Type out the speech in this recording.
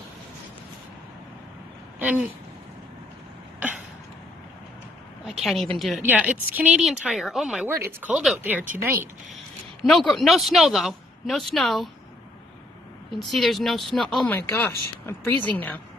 And I can't even do it. Yeah, it's Canadian Tire. Oh my word, it's cold out there tonight. No snow though. No snow. You can see there's no snow. Oh my gosh, I'm freezing now.